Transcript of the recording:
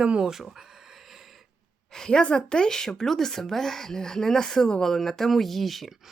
Не можу. Я за те, щоб люди себе не насилували на тему їжі.